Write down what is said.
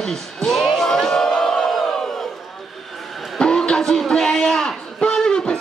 Poucas ideias! Barulho.